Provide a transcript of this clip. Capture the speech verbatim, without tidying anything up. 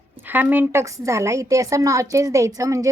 हा main Tux झाला. इथे असा नॉचेस द्यायचं म्हणजे.